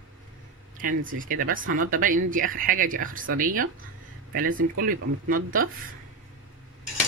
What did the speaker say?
هنزل كده بس هنضف بقى، ان دي آخر حاجة، دي آخر صينية، فلازم كله يبقى متنضف.